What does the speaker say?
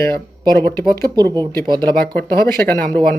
পরবর্তী পদকে পূর্ববর্তী পদ দ্বারা ভাগ করতে হবে। সেখানে আমরা ওয়ান।